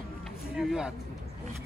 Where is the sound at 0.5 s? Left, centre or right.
Centre.